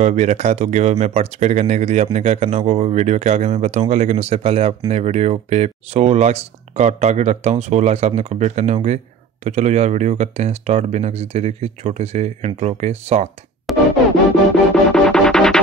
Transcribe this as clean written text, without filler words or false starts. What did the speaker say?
भी रखा है, तो गिव अवे में पार्टिसिपेट करने के लिए आपने क्या करना होगा वो वीडियो के आगे मैं बताऊंगा, लेकिन उससे पहले अपने वीडियो पे 100 लाख का टारगेट रखता हूँ, 100 लाख आपने कंप्लीट करने होंगे। तो चलो यार वीडियो करते हैं स्टार्ट बिना किसी देरी के छोटे से इंट्रो के साथ।